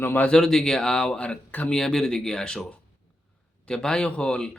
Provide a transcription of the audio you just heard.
নমাজর দিকে আও আর কামিয়াবির দিকে আসো। তে ভাই হল।